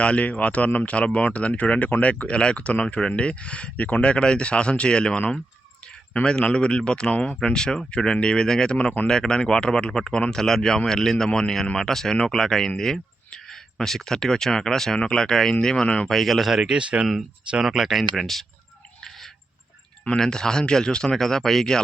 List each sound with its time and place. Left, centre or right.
0.0 s speech: left
6.2 s speech: centre
16.0 s speech: centre
16.7 s speech: right
17.6 s speech: centre
20.1 s speech: centre